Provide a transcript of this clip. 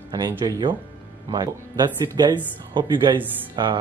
and enjoy your match. That's it, guys. Hope you guys